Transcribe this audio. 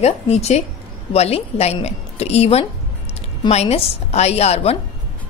नीचे वाली लाइन में। तो E1 minus IR1।